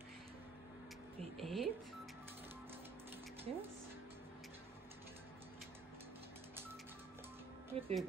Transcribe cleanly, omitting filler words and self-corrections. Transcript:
They ate? Yes? What did